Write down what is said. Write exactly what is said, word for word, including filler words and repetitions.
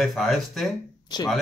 A este, Sí. ¿Vale?